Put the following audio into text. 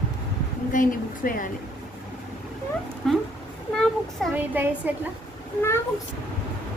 ఇంకా ఇన్ని బుక్స్ వేయాలి. నా బుక్స్. ఇట్లా వేస్తే ఎట్లా? నా బుక్స్.